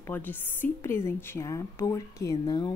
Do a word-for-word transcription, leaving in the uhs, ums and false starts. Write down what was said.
Pode se presentear, por que não?